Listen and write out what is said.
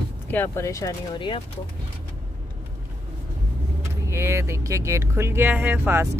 क्या परेशानी हो रही है आपको? तो ये देखिए गेट खुल गया है, फास्ट।